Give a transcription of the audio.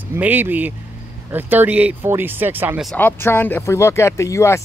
Maybe, or 38.46 on this uptrend. If we look at the US